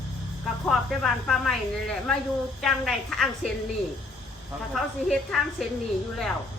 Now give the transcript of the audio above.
ก็ขอบแต่บ้านป่าไม้นี่แหละ มาอยู่จังได้ทางเส้นนี้ถ้าเขาสิเฮ็ดทางเส้นนี้อยู่แล้ว